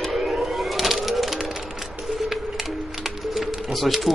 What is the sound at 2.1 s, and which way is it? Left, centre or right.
Music, centre.